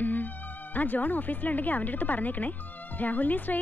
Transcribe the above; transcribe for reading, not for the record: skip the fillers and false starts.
ആ ജോൺ ഓഫീസിലുണ്ടെങ്കിൽ അവന്റെ അടുത്ത് പറഞ്ഞേക്കണേ, രാഹുലിനെ ശ്രേയ.